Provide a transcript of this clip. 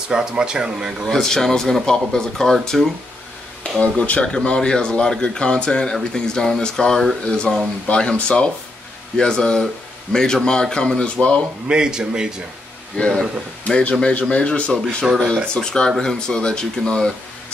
Subscribe to my channel, man. Garage His channel's gonna pop up as a card too. Go check him out. He has a lot of good content. Everything he's done on this car is by himself. He has a major mod coming as well. Major, major. Yeah, major, major, major. So be sure to subscribe to him so that you can